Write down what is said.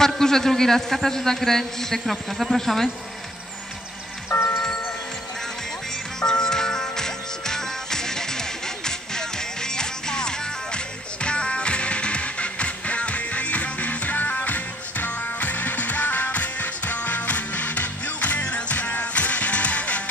Parkurze drugi raz Katarzyna Greń i D. Kropka. Zapraszamy.